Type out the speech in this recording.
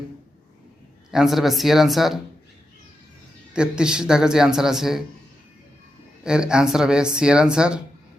Answer হবে C এর answer. 33 দাগের যে অ্যান্সার আছে, এর অ্যান্সার হবে সি এর অ্যান্সার।